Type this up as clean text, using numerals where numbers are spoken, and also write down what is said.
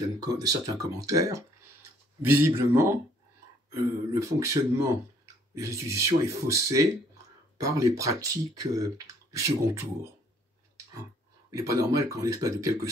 De certains commentaires, visiblement, le fonctionnement des institutions est faussé par les pratiques du second tour. Il n'est pas normal qu'en l'espace de quelques